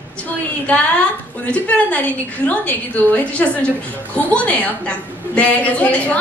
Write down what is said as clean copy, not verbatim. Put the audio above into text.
초이가 오늘 특별한 날이니 그런 얘기도 해주셨으면 좋겠. 그거네요, 딱. 네, 제가 제일 그거네요.